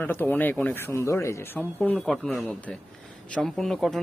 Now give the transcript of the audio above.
তো অনেক অনেক সুন্দর। এই যে সম্পূর্ণ কটনের মধ্যে, সম্পূর্ণ কটন।